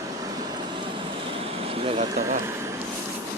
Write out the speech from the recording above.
집에 갔다가.